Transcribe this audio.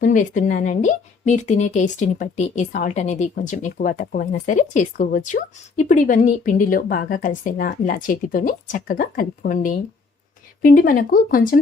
వేస్తున్నానండి. మీరు తినే టేస్ట్ని బట్టి ఈ సాల్ట్ అనేది కొంచెం ఎక్కువ తక్కువైనా సరే చేసుకోవచ్చు. ఇప్పుడు ఇవన్నీ పిండిలో బాగా కలిసేలా ఇలా చేతితోనే చక్కగా కలుపుకోండి. పిండి మనకు కొంచెం